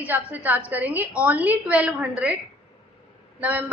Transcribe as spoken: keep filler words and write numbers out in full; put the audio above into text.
आपसे चार्ज करेंगे only twelve hundred नवंबर।